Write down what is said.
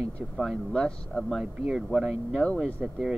To find less of my beard. What I know is that there